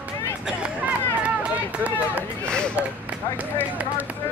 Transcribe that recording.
Nice save, Carson.